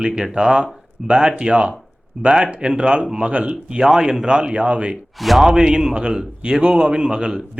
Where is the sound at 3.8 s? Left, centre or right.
Centre; by 4.9 s right.